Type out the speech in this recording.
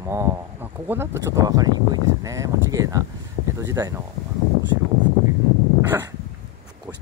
も、ここだとちょっと分かりにくいですよね。もう綺麗な江戸時代のお城を復興し